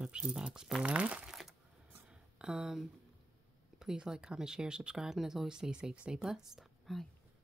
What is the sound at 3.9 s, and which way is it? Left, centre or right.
Speech, centre.